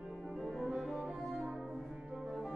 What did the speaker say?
(no speech)